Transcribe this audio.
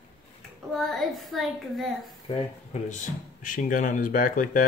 Well, it's like this. Okay, put his machine gun on his back like that.